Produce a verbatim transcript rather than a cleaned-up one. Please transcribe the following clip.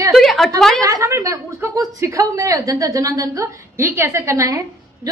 तो ये अठवाडिया मैं उसको कुछ सिखाऊं मेरे जनता जनार्दन को ये कैसे करना है। जो।